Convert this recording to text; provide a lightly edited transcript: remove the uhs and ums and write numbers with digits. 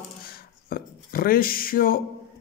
Ratio.